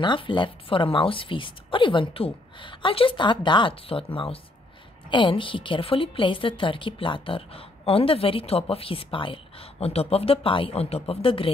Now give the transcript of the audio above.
Enough left for a mouse feast, or even two. I'll just add that, thought Mouse. And he carefully placed the turkey platter on the very top of his pile, on top of the pie, on top of the gravy.